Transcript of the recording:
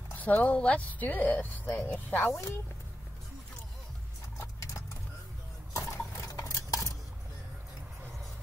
So let's do this thing, shall we?